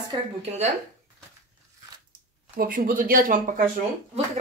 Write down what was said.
Скрапбукинга. В общем, буду делать, вам покажу. Вы как